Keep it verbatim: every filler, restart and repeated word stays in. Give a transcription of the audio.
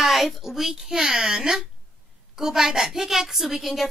We can go buy that pickaxe so we can get